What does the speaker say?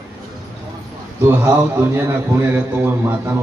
તો હાવ દુનિયાના ખૂણે રહેતો હોય, માતાનો.